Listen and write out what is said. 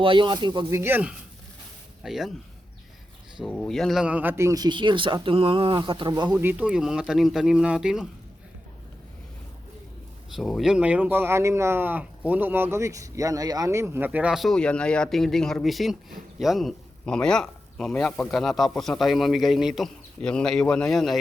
Yung ating pagbigyan. Ayan. So, yan lang ang ating sisir sa ating mga katrabaho dito, yung mga tanim-tanim natin. No? So, yun, mayroon pang anim na puno, mga gawiks. Yan ay anim na piraso. Yan ay ating ding harbisin. Yan, mamaya pagka natapos na tayo mamigay nito, yung naiwan na yan ay